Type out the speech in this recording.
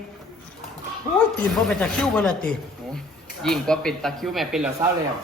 โอ้ย ตีนบ่เป็นตะคริวบ่ละติ โอ้ย ยิ่งกว่าเป็นตะคริวแม่ เป็นแล้วเศร้าแล้ว